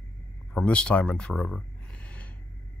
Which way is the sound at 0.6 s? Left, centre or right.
Centre.